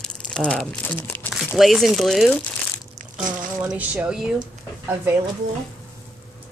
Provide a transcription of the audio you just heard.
Glaze and glue. Let me show you. Available.